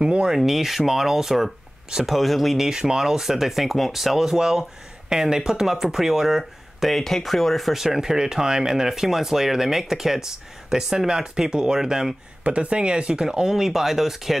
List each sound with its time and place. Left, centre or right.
0.4 s speech: centre
2.7 s speech: centre
6.9 s speech: centre
12.4 s speech: right; by 14.3 s centre